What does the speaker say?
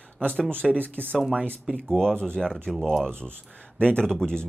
Nós temos seres que são mais perigosos e ardilosos. Dentro do budismo